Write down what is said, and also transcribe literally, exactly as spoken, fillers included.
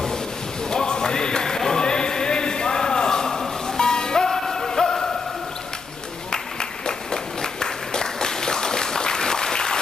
Boxen, links, links, links, weiter!